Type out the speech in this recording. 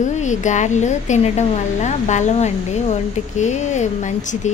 ఈ గారెలు తినడం వల్ల బలం అండి, ఒంటికి మంచిది.